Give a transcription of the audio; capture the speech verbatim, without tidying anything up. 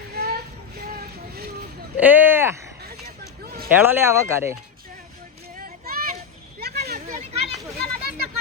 એ હેળો લે, આવા ઘરે.